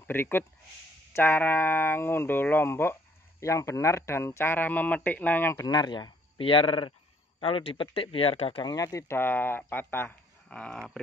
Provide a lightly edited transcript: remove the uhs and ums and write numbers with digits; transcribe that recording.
Berikut cara ngunduh lombok yang benar dan cara memetiknya yang benar ya, biar kalau dipetik biar gagangnya tidak patah. Nah,